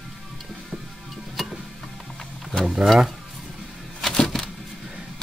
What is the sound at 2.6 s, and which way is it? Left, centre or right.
Speech, centre.